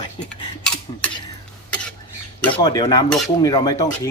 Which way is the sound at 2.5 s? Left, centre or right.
Centre.